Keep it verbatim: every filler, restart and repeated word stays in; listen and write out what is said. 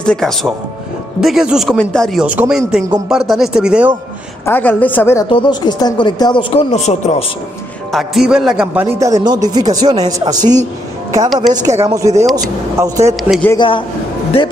Este caso. Dejen sus comentarios, comenten, compartan este video, háganle saber a todos que están conectados con nosotros. Activen la campanita de notificaciones, así cada vez que hagamos videos a usted le llega de